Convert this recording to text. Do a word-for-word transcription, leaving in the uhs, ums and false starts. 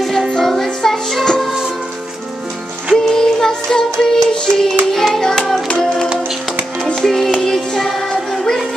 Beautiful and special. We must appreciate our world and treat each other with.